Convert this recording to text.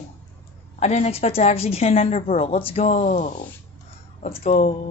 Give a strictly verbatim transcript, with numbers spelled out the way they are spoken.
I didn't expect to actually get an ender pearl. Let's go. Let's go.